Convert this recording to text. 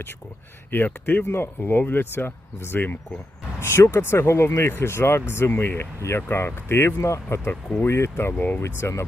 І активно ловляться взимку. Щука – це головний хижак зими, яка активно атакує та ловиться на